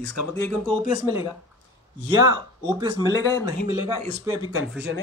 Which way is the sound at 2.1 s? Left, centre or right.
Centre.